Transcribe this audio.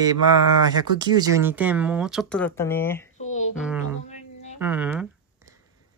まあ、192点もうちょっとだったね。そう、ほんとごめんね。うん。